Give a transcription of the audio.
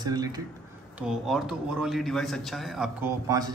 से रिलेटेड। तो और तो ओवरऑल ये डिवाइस अच्छा है। आपको 5000।